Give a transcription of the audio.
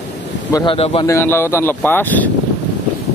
Berhadapan dengan lautan lepas.